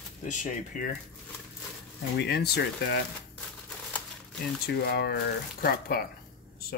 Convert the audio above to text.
This shape here, and we insert that into our crock pot.